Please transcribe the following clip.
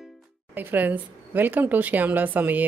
Hi friends, welcome to Shyamala சமையல்.